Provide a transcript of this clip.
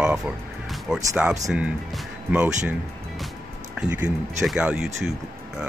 Off, or it stops in motion. And you can check out YouTube.